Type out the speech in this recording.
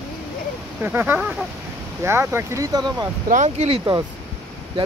Ya, tranquilitos nomás, tranquilitos. Ya.